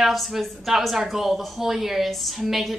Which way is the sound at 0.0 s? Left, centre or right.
Centre.